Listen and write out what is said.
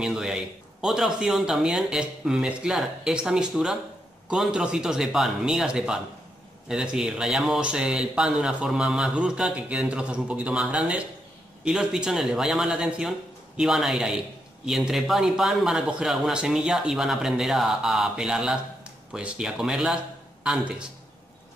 De ahí. Otra opción también es mezclar esta mixtura con trocitos de pan, migas de pan. Es decir, rayamos el pan de una forma más brusca, que queden trozos un poquito más grandes, y los pichones les va a llamar la atención y van a ir ahí. Y entre pan y pan van a coger alguna semilla y van a aprender a pelarlas, pues, y a comerlas antes.